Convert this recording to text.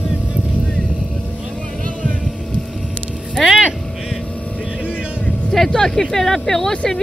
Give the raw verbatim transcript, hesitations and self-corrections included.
Eh, c'est toi qui fais l'apéro, c'est lui.